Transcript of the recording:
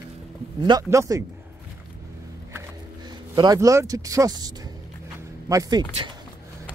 No, nothing. But I've learned to trust my feet.